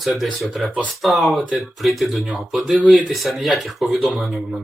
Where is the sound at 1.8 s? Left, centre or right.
Centre.